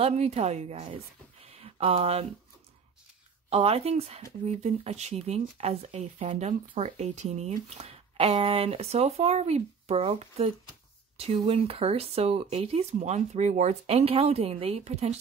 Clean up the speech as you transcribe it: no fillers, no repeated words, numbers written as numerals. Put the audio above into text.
Let me tell you guys, a lot of things we've been achieving as a fandom for ATINY, and so far we broke the 2-win curse, so ATEEZ won 3 awards and counting. They